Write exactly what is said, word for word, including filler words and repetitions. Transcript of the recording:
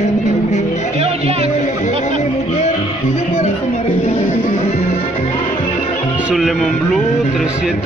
Es un Lemon Blue trescientos.